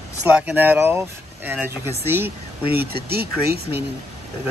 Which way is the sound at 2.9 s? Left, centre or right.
Right.